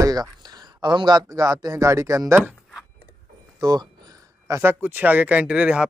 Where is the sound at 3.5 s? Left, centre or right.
Right.